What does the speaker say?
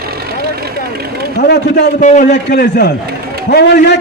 Qara ko'tardi polvon yakkalaysan. Polvon.